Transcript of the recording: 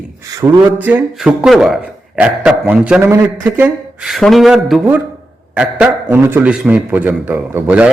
শুরু হচ্ছে শুক্রবার 1টা 55 মিনিট থেকে শনিবার দুপুর 1টা 39 মিনিট পর্যন্ত। তো বোঝা।